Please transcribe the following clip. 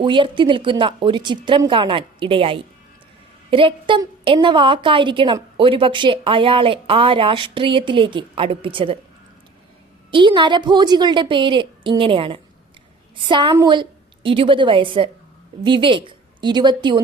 ഉയർത്തി നിൽക്കുന്ന ഒരു ചിത്രം കാണാൻ ഇടയായി. രക്തം എന്ന വാക്കായിരിക്കണം ഒരുപക്ഷെ അയാളെ ആ രാഷ്ട്രീയത്തിലേക്ക് അടുപ്പിച്ചത്. ഈ നരഭോജികളുടെ പേര് ഇങ്ങനെയാണ്: സാമുവൽ 20 വയസ്സ്, വിവേക് 21.